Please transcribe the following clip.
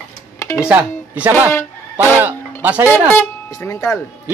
Isa, isa pa. Para masaya na. Instrumental.